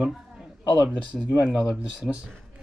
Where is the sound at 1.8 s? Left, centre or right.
Right.